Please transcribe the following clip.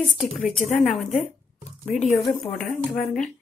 Stick வச்சு தான் நான் வந்து வீடியோவே போடுறேன். இங்கே பாருங்க.